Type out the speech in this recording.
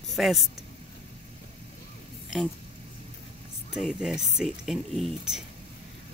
First and stay there, sit and eat.